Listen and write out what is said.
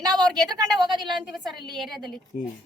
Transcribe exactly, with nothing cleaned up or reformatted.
ನಾವು ಅವ್ರಿಗೆ ಎದುರ್ಕಂಡೆ ಹೋಗೋದಿಲ್ಲ ಅಂತೀವಿ ಸರ್ ಇಲ್ಲಿ ಏರಿಯಾದಲ್ಲಿ.